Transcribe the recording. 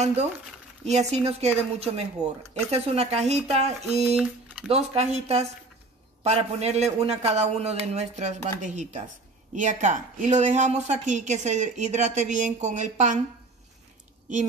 Y así nos quede mucho mejor. Esta es una cajita y dos cajitas para ponerle una cada uno de nuestras bandejitas. Y acá. Y lo dejamos aquí que se hidrate bien con el pan. Y